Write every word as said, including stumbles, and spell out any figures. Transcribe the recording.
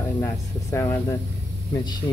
And that's the sound of the machine.